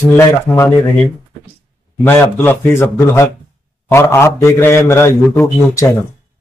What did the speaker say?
बिस्मिल्लाहिर्रहमानिर्रहीम। मैं अब्दुल हफीज़ अब्दुल हक और आप देख रहे हैं मेरा YouTube news channel.